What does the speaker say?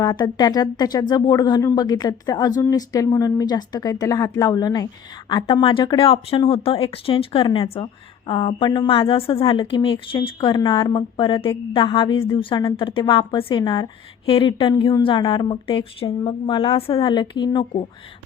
आता त्याच्यात जर बोट घालून बघितलं तर ते अजून निसटेल, म्हणून मी जास्त काही त्याला हात लावलं नाही. आता माझ्याकडे ऑप्शन होतं एक्सचेंज करण्याचं, पण माझं असं झालं की मी एक्सचेंज करणार, मग परत एक 10-20 दिवसानंतर ते वापस येणार, हे रिटर्न घेऊन जाणार, मग ते एक्सचेंज. मग मला असं झालं की नको.